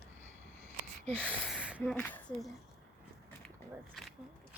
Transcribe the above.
Üf,